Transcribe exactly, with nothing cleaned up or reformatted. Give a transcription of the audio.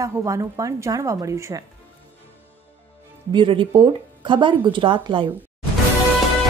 હોવાનું પણ જાણવા મળ્યું છે. બ્યુરો રિપોર્ટ, ખબર ગુજરાત લાઈવ.